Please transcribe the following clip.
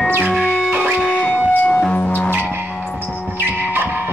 (no speech)